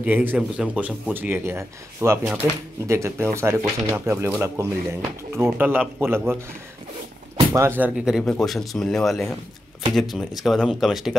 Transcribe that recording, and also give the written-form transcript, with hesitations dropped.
यही same to same question पूछ लिया गया है, तो आप यहाँ पे देख सकते हैं, वो सारे क्वेश्चन यहाँ पे अवेलेबल आपको मिल जाएंगे। टोटल आपको लगभग 5000 के करीब में क्वेश्चन मिलने वाले हैं फिजिक्स में। इसके बाद हम केमिस्ट्री का।